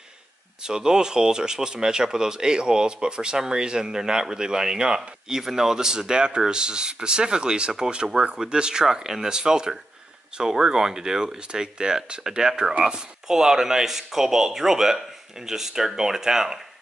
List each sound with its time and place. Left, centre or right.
0.6 s speech: centre